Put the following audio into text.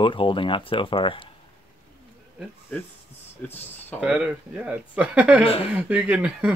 Boat holding up so far? It's solid. Better, yeah. It's you can.